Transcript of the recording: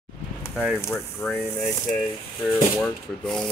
Hey, Rick Green, aka Spirit Work, for doing.